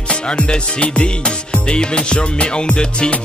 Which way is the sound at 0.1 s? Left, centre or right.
Left.